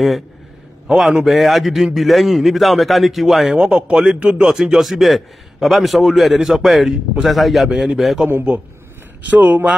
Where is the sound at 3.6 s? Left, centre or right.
Right.